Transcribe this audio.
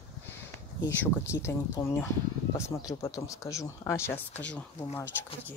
И еще какие-то, не помню. Посмотрю, потом скажу. А, сейчас скажу. Бумажечка где.